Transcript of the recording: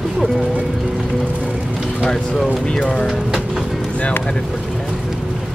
Alright, so we are now headed for Japan.